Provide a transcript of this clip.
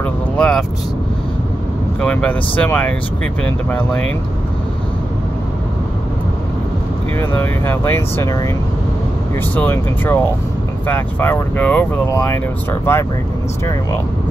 To the left, going by the semi who's creeping into my lane. Even though you have lane centering, you're still in control. In fact, if I were to go over the line, it would start vibrating the steering wheel.